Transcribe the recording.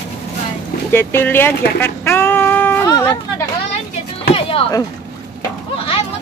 Chị tư liên chị cắt cá. Ừ.